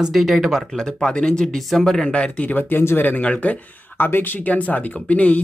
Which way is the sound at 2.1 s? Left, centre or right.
Left.